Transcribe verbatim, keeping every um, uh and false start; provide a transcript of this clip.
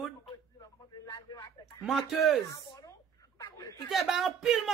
Menteuse. Li te bay anpil.